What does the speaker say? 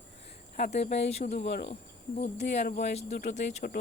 হাতে পায়েই শুধু বড়, বুদ্ধি আর বয়স দুটোতেই ছোট।